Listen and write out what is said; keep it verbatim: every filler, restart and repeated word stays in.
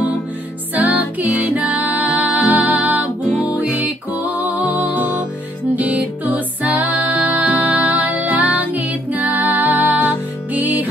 Sa kinabuhi ko dito sa langit nga.